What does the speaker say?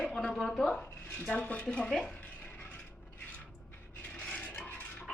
অনবরত জাল করতে হবে।